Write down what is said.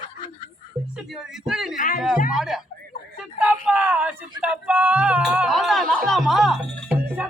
நீ ஒரு இத்தனை நீ மாடு. சித்தப்பா சித்தப்பா. நானா நானாமா?